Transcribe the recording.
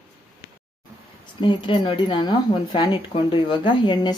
ಸ್ನೇಹಿತರೆ ನೋಡಿ, ನಾನು ಒಂದು ಫ್ಯಾನ್ ಇಟ್ಕೊಂಡು ಇವಾಗ ಎಣ್ಣೆ.